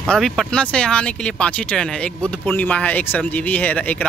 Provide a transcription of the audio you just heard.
और अभी पटना से यहाँ आने के लिए 5 ही ट्रेन है। एक बुद्ध पूर्णिमा है, एक श्रमजीवी है, एक।